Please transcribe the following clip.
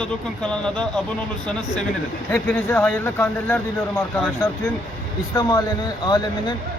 Dokun kanalına da abone olursanız sevinirim. Hepinize hayırlı kandiller diliyorum arkadaşlar. Tüm İslam aleminin.